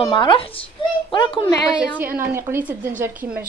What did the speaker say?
ما رحتش وراكم معايا. أنا راني قليت الدنجال كيما.